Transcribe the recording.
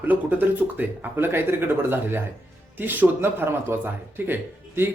आपलं कुठंतरी चुकते, आपलं काहीतरी गडबड झालेली आहे, ती शोधणं फार महत्वाचं आहे. ठीक आहे, ती.